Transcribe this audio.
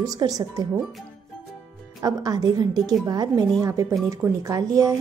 Use कर सकते हो। अब आधे घंटे के बाद मैंने यहाँ पे पनीर को निकाल लिया है।